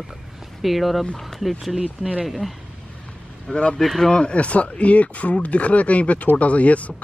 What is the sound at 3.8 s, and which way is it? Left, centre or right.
Speech, centre.